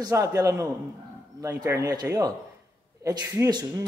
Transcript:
Pesquisar dela na internet aí, ó. É difícil.